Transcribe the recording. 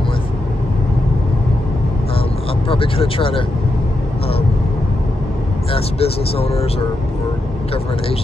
With. I'm probably going to try to ask business owners or government agencies.